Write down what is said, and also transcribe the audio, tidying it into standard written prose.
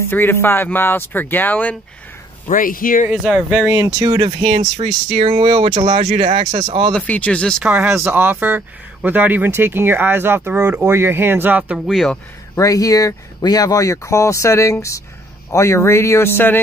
3 to 5 miles per gallon. Right here is our very intuitive hands-free steering wheel, which allows you to access all the features this car has to offer without even taking your eyes off the road or your hands off the wheel. Right here, we have all your call settings, all your radio settings.